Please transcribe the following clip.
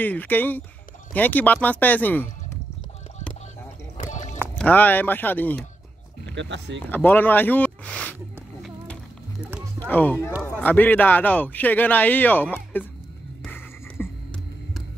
Quem é que bate mais pezinho? Ah, é embaixadinho. Aqui tá seca. A bola não ajuda. Ó, habilidade, ó. Chegando aí, ó.